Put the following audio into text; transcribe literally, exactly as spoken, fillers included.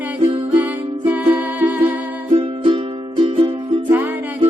앉아 자라도.